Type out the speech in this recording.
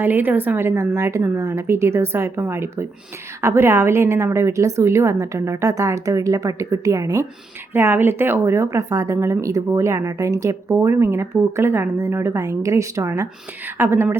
തലേ ദിവസം വരെ നന്നായിട്ട് നിന്നതാണ്, പിറ്റേ ദിവസമായപ്പം വാടിപ്പോയി. അപ്പോൾ രാവിലെ തന്നെ നമ്മുടെ വീട്ടിൽ സുലു വന്നിട്ടുണ്ട് കേട്ടോ. താഴത്തെ വീട്ടിലെ പട്ടിക്കുട്ടിയാണേ. രാവിലത്തെ ഓരോ പ്രഭാതങ്ങളും ഇതുപോലെയാണ് കേട്ടോ. എനിക്ക് എപ്പോഴും ഇങ്ങനെ പൂക്കൾ കാണുന്നതിനോട് ഭയങ്കര ഇഷ്ടമാണ്. അപ്പോൾ നമ്മുടെ